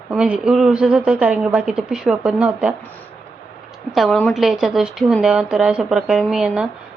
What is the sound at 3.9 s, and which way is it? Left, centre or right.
Speech, centre.